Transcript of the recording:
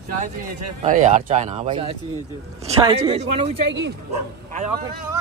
चाय चाहिए। अरे यार चाय ना भाई, चाय चाहिए। चाय चाहिए। दुकान होगी चाय की।